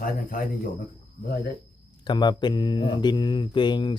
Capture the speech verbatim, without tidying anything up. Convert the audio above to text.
ขายนั่นขายนี่โยมมันบ่ได้ได้ คำว่าเป็นดินตัวเอง.